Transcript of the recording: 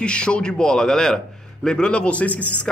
Que show de bola, galera. Lembrando a vocês que esses